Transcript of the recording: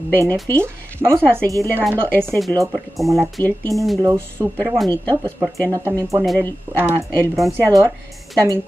Benefit. Vamos a seguirle dando ese glow porque como la piel tiene un glow súper bonito, pues por qué no también poner el bronceador. También.